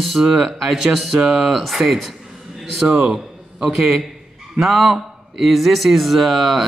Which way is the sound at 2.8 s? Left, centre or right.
Centre.